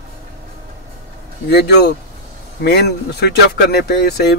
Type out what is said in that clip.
ये जो main switch off करने पे सेव।